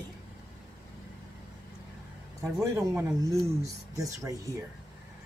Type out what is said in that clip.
I really don't want to lose this right here.